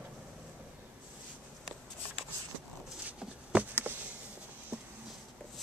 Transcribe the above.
(no speech)